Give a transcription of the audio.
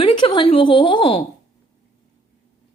왜 이렇게 많이 먹어?